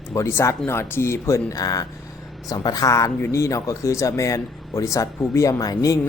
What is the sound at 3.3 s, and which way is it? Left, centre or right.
Speech, left.